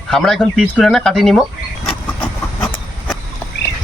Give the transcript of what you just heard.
আমরা এখন পিস করে না কাটি নিব।